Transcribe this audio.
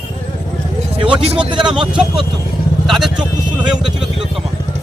এই ওটির মধ্যে যারা মৎসব করতো তাদের চক্ষুশূল হয়ে উঠেছিল তিলোত্তমা।